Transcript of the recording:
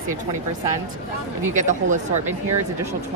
Save 20%. If you get the whole assortment here, it's additional